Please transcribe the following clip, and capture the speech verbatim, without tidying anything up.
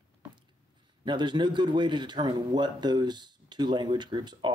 Now, there's no good way to determine what those two language groups are.